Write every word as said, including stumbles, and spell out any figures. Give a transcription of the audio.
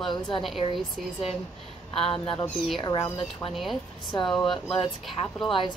Close on Aries season. Um, that'll be around the twentieth. So let's capitalize.